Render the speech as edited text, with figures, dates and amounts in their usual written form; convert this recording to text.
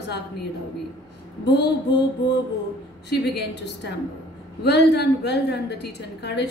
मजाक नहीं उड़ाऊंगी। Bho bho bho bho, she began to stammer. Well done, well done, the teacher encouraged.